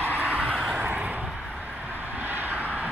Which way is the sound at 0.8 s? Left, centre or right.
Right.